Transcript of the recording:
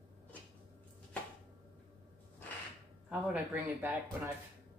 How about I bring you back when I've